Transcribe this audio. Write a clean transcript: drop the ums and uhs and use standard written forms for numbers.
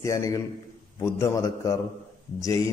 ക്രിസ്ത്യാനികൾ, ബുദ്ധമതക്കാർ, ജൈനർ.